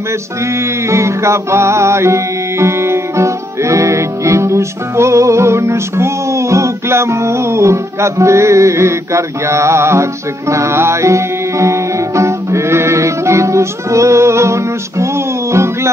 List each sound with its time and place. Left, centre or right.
0.5 s music: right
8.2 s mantra: right
10.5 s music: right